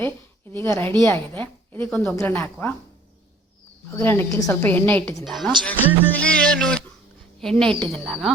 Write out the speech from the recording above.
ಇದೀಗ ರೆಡಿಯಾಗಿದೆ. ಇದಕ್ಕೊಂದು ಒಗ್ಗರಣೆ ಹಾಕುವ. ಒಗ್ಗರಣೆಗೆ ಸ್ವಲ್ಪ ಎಣ್ಣೆ ಇಟ್ಟಿದ್ದೀನಿ ನಾನು.